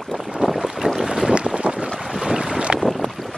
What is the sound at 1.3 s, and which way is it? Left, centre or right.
Boat, right.